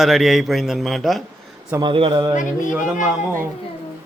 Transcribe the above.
Ready అయిపోయిందనమాట. So Madhu కూడా యోధమ్మ.